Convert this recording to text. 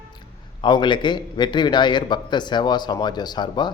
அவங்களுக்கு வெற்றி விநாயகர் பக்த சேவா சமாஜம் சார்பாக.